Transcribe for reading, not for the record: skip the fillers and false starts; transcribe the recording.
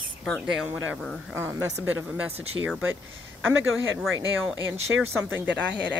Burnt down, whatever. That's a bit of a message here, but I'm going to go ahead right now and share something that I had.